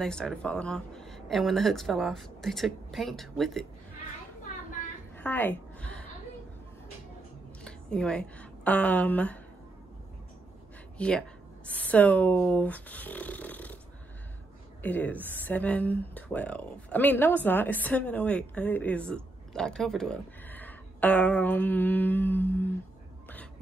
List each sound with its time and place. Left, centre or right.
0.0 s speech: centre
5.1 s a sound: centre
7.6 s a woman's voice: centre
11.0 s speech: centre
14.8 s a woman's voice: centre